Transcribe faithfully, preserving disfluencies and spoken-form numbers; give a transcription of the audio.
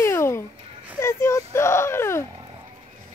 That's your daughter.